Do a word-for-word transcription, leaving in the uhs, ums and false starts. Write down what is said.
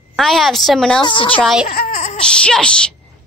I have someone else to try it. Shush!